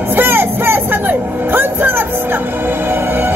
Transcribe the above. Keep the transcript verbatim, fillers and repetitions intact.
새 세상을 건설합시다.